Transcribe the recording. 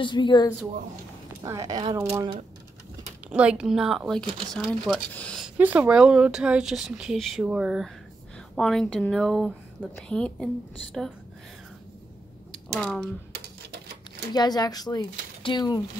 Just because, well, I don't want to, like, not like a design, but here's the railroad ties, just in case you were wanting to know the paint and stuff. You guys actually do